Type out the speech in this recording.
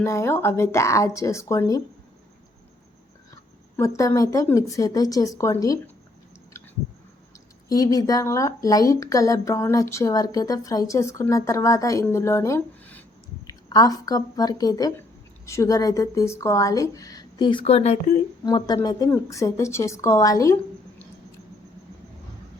ఉన్నాయో అవైతే యాడ్ చేసుకోండి. మొత్తం అయితే మిక్స్ అయితే చేసుకోండి. ఈ విధంగా light colour brown వచ్చే వరకు అయితే ఫ్రై చేసుకున్న తర్వాత ఇందులోనే హాఫ్ కప్ వరకు అయితే షుగర్ అయితే తీసుకోవాలి. తీసుకొని అయితే మొత్తం అయితే మిక్స్ అయితే చేసుకోవాలి.